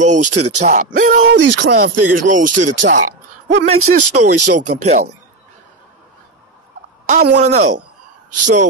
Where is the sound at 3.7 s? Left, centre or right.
Right.